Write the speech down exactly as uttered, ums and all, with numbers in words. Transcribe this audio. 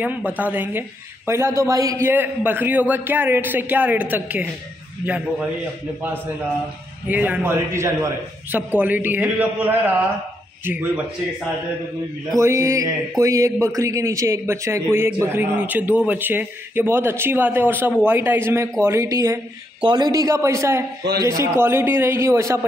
हम बता देंगे। पहला तो भाई ये बकरियों का क्या रेट से क्या रेट तक के हैं जानवर? देखो भाई अपने पास है ना ये जानवर क्वालिटी जानवर है, सब क्वालिटी है। फिर भी अपन है ना जी। कोई बच्चे के साथ है तो कोई बिना कोई बच्चे के है। कोई एक बकरी के नीचे एक बच्चा है, कोई एक बकरी के नीचे दो बच्चे हैं। ये बहुत अच्छी बात है। और सब वाइट आइज में क्वालिटी है, क्वालिटी का पैसा है, जैसी क्वालिटी रहेगी वैसा।